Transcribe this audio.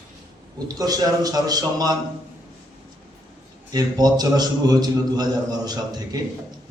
উৎকর্ষ আরণ শারদ সম্মান এর পথ চলা শুরু হয়েছিল 2012 সাল থেকে।